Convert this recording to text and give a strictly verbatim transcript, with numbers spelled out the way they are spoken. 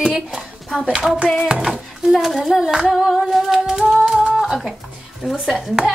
Pop it open. La la la la la la la la la. Okay, we will set that.